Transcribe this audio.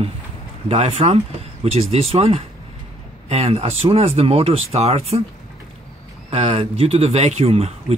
Diaphragm, which is this one, and as soon as the motor starts, due to the vacuum